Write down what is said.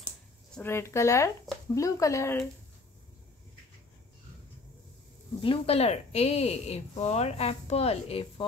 Red color, blue color. Blue color, A for apple, A for.